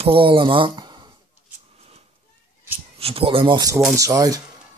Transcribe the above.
Pull all them out. Just put them off to one side.